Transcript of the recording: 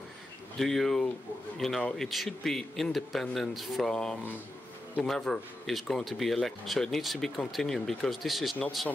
Do you know, it should be independent from whomever is going to be elected. So it needs to be continuing because this is not something.